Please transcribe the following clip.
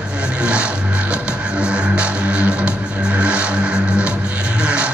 (no speech)